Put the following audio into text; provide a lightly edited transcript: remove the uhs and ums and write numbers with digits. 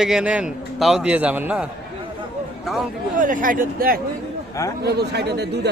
নেন তাও দিয়ে যাবেন না? 60 দেয়। হ্যাঁ। 60 দেয়। দুধ।